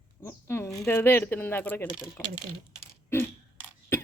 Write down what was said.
இந்த இதை எடுத்துருந்தா கூட கிடச்சிருக்கும். கிடைக்காது.